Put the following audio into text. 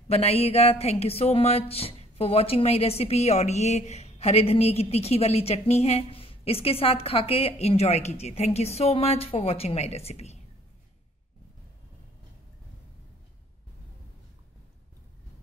बनाइएगा। Thank you so much for watching my recipe. और ये हरे धनिए की तीखी वाली चटनी है, इसके साथ खा के इंजॉय कीजिए। Thank you so much for watching my recipe.